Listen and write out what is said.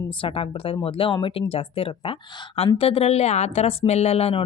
Start ಆಗಿಬಿಡ್ತಾಯಿದೆ. ಮೊದಲೇ vomiting ಜಾಸ್ತಿ ಇರುತ್ತೆ, ಅಂಥದ್ರಲ್ಲಿ ಆ ಥರ ಸ್ಮೆಲ್ಲೆಲ್ಲ.